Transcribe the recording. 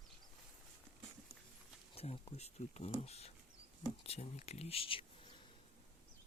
Так, ось тут у нас це не кліщ.